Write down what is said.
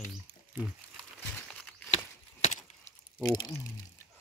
ໂອ້.